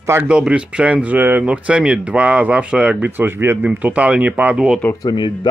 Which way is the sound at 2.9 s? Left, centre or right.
Right.